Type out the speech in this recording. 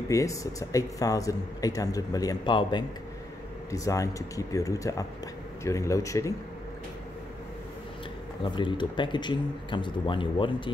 UPS. It's an 8,800 milliamp power bank designed to keep your router up during load shedding. Lovely little packaging, comes with a 1-year warranty.